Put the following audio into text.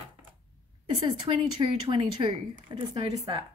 It says 2222. I just noticed that.